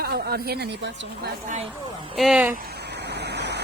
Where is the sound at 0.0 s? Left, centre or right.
Right.